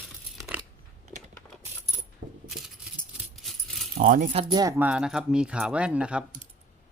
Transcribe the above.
อ๋อ นี่คัดแยกมานะครับ มีขาแว่นนะครับ